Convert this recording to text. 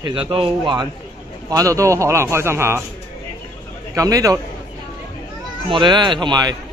其實都玩玩到都可能開心下。咁呢度我哋咧同埋。